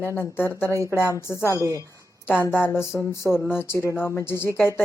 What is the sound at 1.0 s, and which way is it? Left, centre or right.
Speech, left.